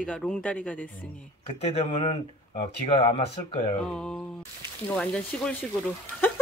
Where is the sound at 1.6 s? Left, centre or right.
Left.